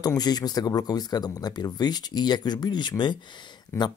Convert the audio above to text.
To musieliśmy z tego blokowiska domu najpierw wyjść i jak już byliśmy na